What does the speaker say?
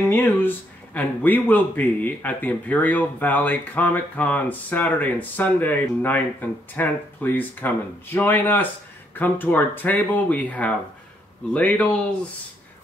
Muse, and we will be at the Imperial Valley Comic Con Saturday and Sunday, 9th and 10th. Please come and join us. Come to our table. We have ladles.